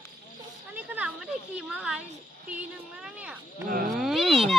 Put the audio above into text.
อันนี้ขนาดไม่ได้ขี่มาหลายปีหนึ่งแล้วนะเนี่ย อืม